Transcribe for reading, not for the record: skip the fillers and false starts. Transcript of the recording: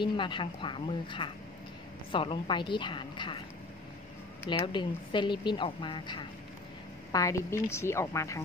มาทางขวามือค่ะ สอดลงไปที่ฐานค่ะ แล้วดึงเส้นริบบิ้นออกมาค่ะ ปลายริบบิ้นชี้ออกมาทาง